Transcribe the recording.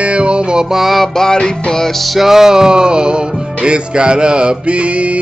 Over my body for sure. It's gotta be.